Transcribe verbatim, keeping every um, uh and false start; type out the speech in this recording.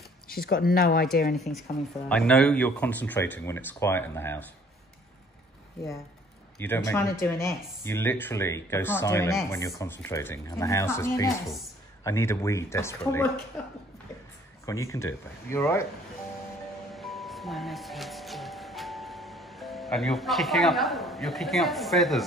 She's got no idea anything's coming for her. I know you're concentrating when it's quiet in the house. Yeah. I'm You don't make trying to do an S. You literally go I can't do an silent when you're S. concentrating, and the house is Can you cut me an peaceful. S? I need a wee I can't desperately. work out. Come on, you can do it, babe. You all right? It's my message job. And you're kicking up. You're kicking up feathers.